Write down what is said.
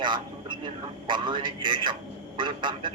ആശുപത്രിയിൽ നിന്നും വന്നതിന് ശേഷം ഒരു.